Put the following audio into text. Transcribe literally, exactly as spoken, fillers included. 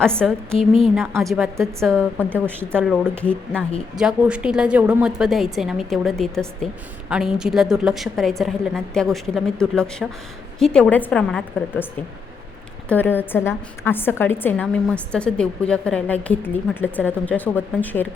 असं की मी ना अजिबातच कोणत्या गोष्टीचा लोड घेत नाही. ज्या गोष्टीला जेवढं महत्त्व द्यायचं आहे ना, मी तेवढं देत असते आणि जिला दुर्लक्ष करायचं राहिलं ना, त्या गोष्टीला मी दुर्लक्ष ही तेवढ्याच प्रमाणात करत असते. तर चला, आज सकाळीच आहे ना मी मस्त असं देवपूजा करायला घेतली. म्हटलं चला तुमच्यासोबत पण शेअर.